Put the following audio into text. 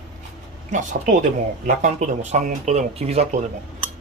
まあ、砂糖でも、ラカントでも、三温糖でも、きび砂糖でも。